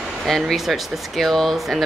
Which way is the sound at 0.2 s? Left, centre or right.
Centre.